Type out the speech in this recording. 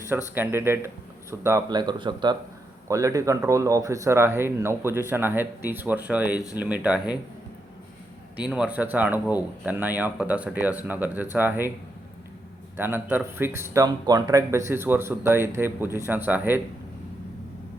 Freshers कॅन्डिडेटसुद्धा apply करू शकतात. Quality control officer आहे, 9 पोझिशन आहेत, 30 वर्ष एज लिमिट आहे. 3 वर्षाचा अनुभव त्यांना या पदासाठी असणं गरजेचं आहे. त्यानंतर fix term contract बेसिसवर सुद्धा इथे पोझिशन्स आहेत.